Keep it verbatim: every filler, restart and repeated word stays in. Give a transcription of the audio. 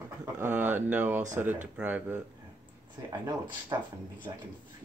Uh, no, I'll set it to private. See, I know it's stuffing because I can.